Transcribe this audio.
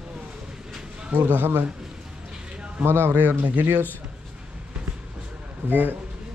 Burada hemen manav reyonuna geliyoruz. Ve